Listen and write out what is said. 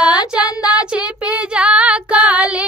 चंदा छिपी जा काली।